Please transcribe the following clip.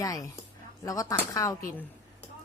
ญ่ แล้วก็ตักข้าวกิน